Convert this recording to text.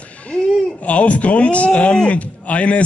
Aufgrund eines